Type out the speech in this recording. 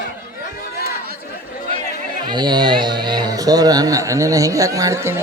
ಅಯ್ಯ ಸೋರ ಅಣ್ಣ, ನೀನು ಹಿಂಗ್ಯಾಕೆ ಮಾಡ್ತೀನಿ?